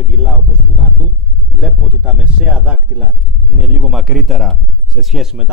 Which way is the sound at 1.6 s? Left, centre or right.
Right.